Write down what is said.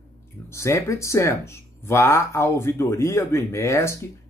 Sempre dissemos, vá à ouvidoria do IMESC.